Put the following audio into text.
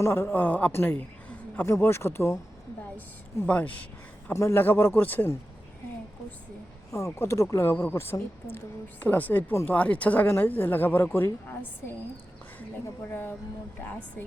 আর আপনার বয়স কত? 22। 22। আপনি লেখাপড়া করছেন? হ্যাঁ, করছি। কতটুকু লেখাপড়া করছেন? 8 পর্যন্ত করছি। ক্লাস 8 পর্যন্ত। আর ইচ্ছা জাগে নাই যে লেখাপড়া করি? আছে, লেখাপড়া মোট আছে।